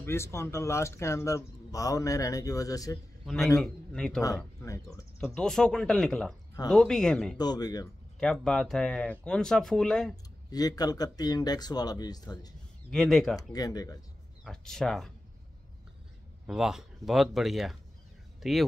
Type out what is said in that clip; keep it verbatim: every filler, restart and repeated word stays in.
बीस quintal last के अंदर भाव नहीं रहने की वजह से नहीं नहीं नहीं तोड़े। हाँ, नहीं तोड़े। तो दो सौ क्विंटल निकला। हाँ, दो बीघे में। दो बीघे में। क्या बात है। कौन सा फूल है? ये कलकत्ती इंडेक्स वाला बीज था जी। गेंदे का? गेंदे का जी। अच्छा, वाह, बहुत बढ़िया। तो ये।